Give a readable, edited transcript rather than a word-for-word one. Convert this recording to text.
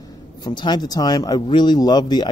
From time to time, I really love the